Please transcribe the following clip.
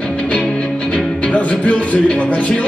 Разбился и покатился.